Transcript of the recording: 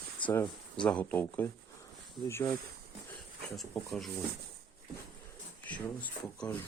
Це заготовки лежать. Зараз покажу. Зараз покажу.